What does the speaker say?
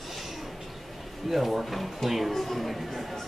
We gotta work on clearing.